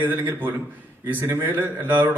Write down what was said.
ചെയ്തില്ലെങ്കിൽ പോലും ഈ സിനിമയിൽ എല്ലാവരോടും.